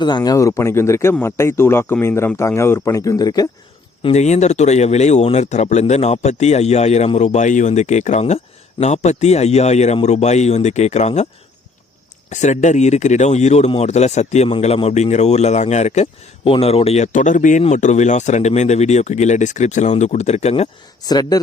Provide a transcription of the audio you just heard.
தாங்க விற்பனைக்கு வந்திருக்கு. மட்டை தூளாக்கும் இயந்திரம் தாங்க விற்பனைக்கு வந்திருக்கு. இந்த இயந்திரத்துடைய விலை ஓனர் தரப்புலேருந்து 45,000 ரூபாய் வந்து கேட்குறாங்க. 45,000 ரூபாய் வந்து கேட்குறாங்க. ஸ்ரெட்டர் இருக்கிற இடம் ஈரோடு மாவட்டத்தில் சத்தியமங்கலம் அப்படிங்கிற ஊரில் தாங்க இருக்குது. ஓனருடைய தொடர்பு எண் மற்றும் விலாசம் ரெண்டுமே இந்த வீடியோக்கு கீழே டிஸ்கிரிப்ஷனில் வந்து கொடுத்துருக்காங்க. ஸ்ரெட்டர்.